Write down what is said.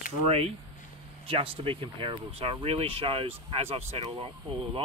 3 just to be comparable. So it really shows, as I've said all along,